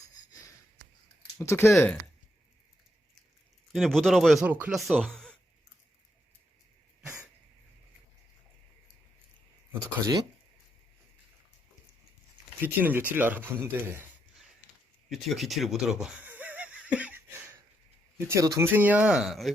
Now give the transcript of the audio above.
어떡해. 얘네 못 알아봐요, 서로. 큰일 났어. 어떡하지? 귀티는 유티를 알아보는데 유티가 귀티를 못 알아봐. 유티야, 너 동생이야. 왜.